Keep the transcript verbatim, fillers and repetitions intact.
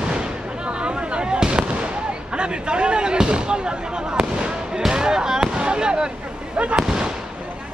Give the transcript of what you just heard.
అన్న మీరు జరగండి అన్న, మీరు చూసుకోవాలి.